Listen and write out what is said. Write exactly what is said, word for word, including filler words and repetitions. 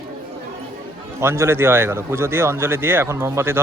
অঞ্জলি দেওয়া হয়ে গেল, পুজো দিয়ে অঞ্জলি দিয়ে এখন মোমবাতি।